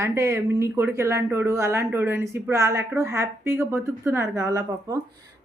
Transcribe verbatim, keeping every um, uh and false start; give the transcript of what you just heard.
అంటే నీ కొడుకు ఎలాంటోడు అలాంటోడు అనేసి. ఇప్పుడు వాళ్ళు ఎక్కడో హ్యాపీగా బతుకుతున్నారు కావాలా పాపం.